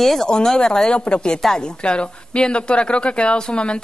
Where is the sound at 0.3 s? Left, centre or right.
Centre.